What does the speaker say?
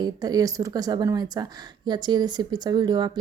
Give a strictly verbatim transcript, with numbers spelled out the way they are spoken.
तर येसूर कसा बनवायचा याची रेसिपीचा व्हिडिओ आपल्या.